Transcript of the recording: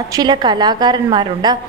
ചില കലാകാരന്മാരുണ്ട്.